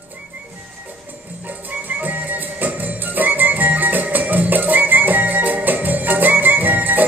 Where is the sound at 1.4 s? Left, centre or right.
Right.